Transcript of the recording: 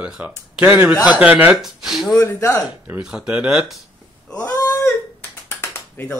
לך. כן, היא מתחתנת. נו, לידל. היא מתחתנת. וואי! היית.